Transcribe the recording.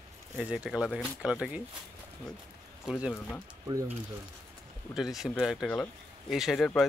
এই যে একটা কালার দেখেন, কালারটা কি কলিজা মেরুন না? ওটারই সিম্পল একটা কালার। এই শাড়িটার প্রাইস।